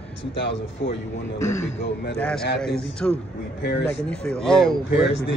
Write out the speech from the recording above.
2004, you won the Olympic gold medal in Athens. That's crazy too. We Paris. Making me feel old. Paris.